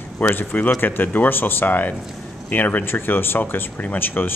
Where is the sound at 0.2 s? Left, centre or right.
Left.